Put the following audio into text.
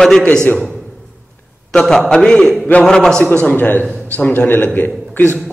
कैसे हो? तथा अभी व्यवहारभाषी को समझाने लग गए। किस?